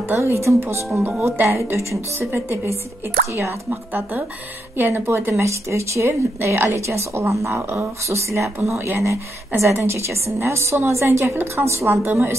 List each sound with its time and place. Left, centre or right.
0.1 s speech: right
11.9 s speech: right